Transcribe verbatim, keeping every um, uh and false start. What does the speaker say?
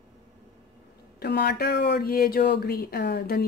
टमाटर और ये जो ग्रीन धनिया।